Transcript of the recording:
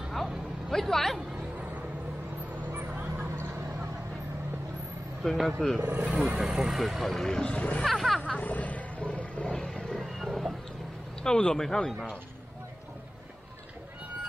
好，回转。这应该是目前逛最快的夜市。哈哈哈。那我怎么没看到你妈？